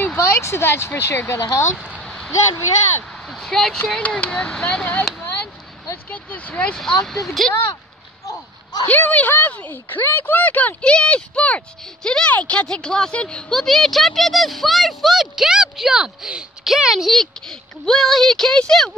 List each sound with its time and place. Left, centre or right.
0.3 s speech: left
2.0 s a sound: centre
3.3 s speech: centre
3.7 s speech: centre
5.2 s a sound: left
6.0 s speech: left
6.8 s a woman's voice: centre
8.8 s a woman's voice: left; by 17.1 s centre
17.1 s a woman's voice: centre